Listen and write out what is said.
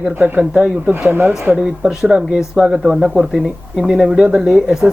ಇರ್ತಕ್ಕಂಥ YouTube channel study with ಪರಶುರಾಮ್ಗೆ ಸ್ವಾಗತವನ್ನು ಕೋರ್ತೀನಿ. ಇಂದಿನ ವಿಡಿಯೋದಲ್ಲಿ ಎಸ್.